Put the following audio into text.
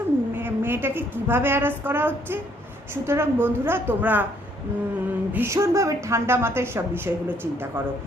মেয়েটাকে কীভাবে হ্যারাস করা হচ্ছে। সুতরাং বন্ধুরা, তোমরা ভীষণভাবে ঠান্ডা মাথায় সব বিষয়গুলো চিন্তা করো।